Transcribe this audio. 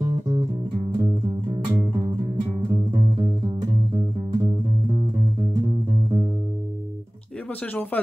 E vocês vão